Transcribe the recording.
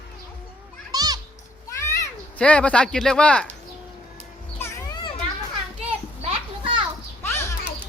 แช่ภาษาอังกฤษเรียกว่า ดำภาษาอังกฤษ black หรือเปล่า Black.